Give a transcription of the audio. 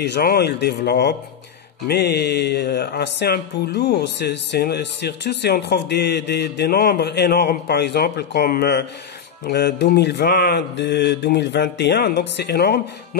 Gens, ils développent, mais assez un peu lourd, surtout si on trouve des nombres énormes, par exemple, comme 2020, 2021, donc c'est énorme.